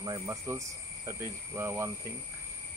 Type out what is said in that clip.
My muscles, that is one thing.